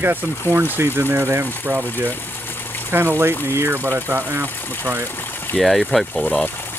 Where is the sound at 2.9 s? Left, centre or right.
Right.